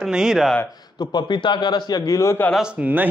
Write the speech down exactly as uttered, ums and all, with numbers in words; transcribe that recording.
नहीं रहा है, तो पपीता का रस या गिलोय का रस नहीं।